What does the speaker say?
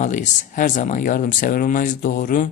Her zaman yardımsever olmalıyız. Doğru.